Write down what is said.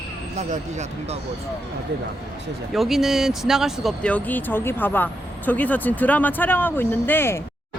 那个地下通道过去。啊，这边，谢谢。 여기는 지나갈 수가 없대. 여기 저기 봐봐. 저기서 지금 드라마 촬영하고 있는데.